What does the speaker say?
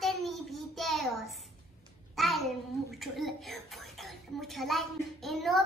Mis videos. Dale mucho like y no.